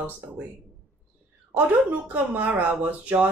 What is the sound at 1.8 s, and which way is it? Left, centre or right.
Speech, centre.